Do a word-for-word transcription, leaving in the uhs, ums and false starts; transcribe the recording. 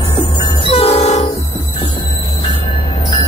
(no speech)